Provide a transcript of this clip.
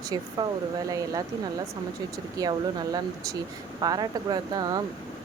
செஃப்பாக ஒரு வேளை எல்லாத்தையும் நல்லா சமைச்சு வச்சுருக்கியே, அவ்வளோ நல்லா இருந்துச்சு. பாராட்டக்கூடாது தான்.